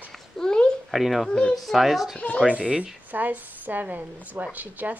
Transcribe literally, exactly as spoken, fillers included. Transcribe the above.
Me? How do you know? Is it sized according to age? Size seven is what she just